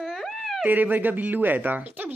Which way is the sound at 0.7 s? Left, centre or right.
Right.